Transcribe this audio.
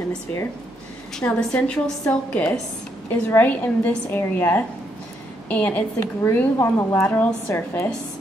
Hemisphere. Now the central sulcus is right in this area, and it's a groove on the lateral surface.